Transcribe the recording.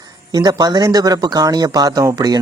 இந்த 15 பரப்பு காணியை பார்த்தோம் அப்படின்னு.